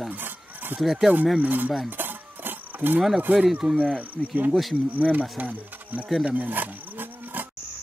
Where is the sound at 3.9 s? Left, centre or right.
Right.